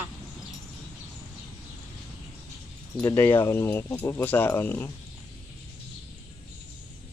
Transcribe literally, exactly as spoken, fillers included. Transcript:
Dadayaon mo, pupusaon mo.